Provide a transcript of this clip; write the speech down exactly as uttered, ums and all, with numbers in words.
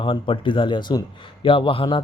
वाहन पलटी झाले असून या वाहनात.